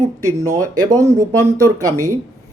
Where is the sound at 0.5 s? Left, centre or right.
Centre.